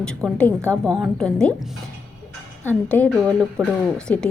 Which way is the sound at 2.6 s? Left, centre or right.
Centre.